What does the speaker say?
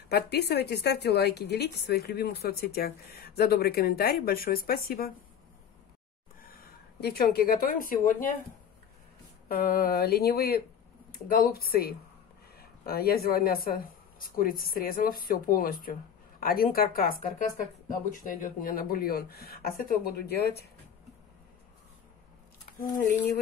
Подписывайтесь, ставьте лайки, делитесь в своих любимых соцсетях. За добрый комментарий большое спасибо. Девчонки, готовим сегодня ленивые голубцы. Я взяла мясо с курицы, срезала все полностью. Один каркас. Каркас, как обычно, идет у меня на бульон. А с этого буду делать ленивые.